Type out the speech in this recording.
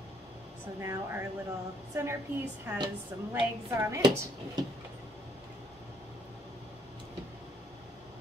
So now our little centerpiece has some legs on it.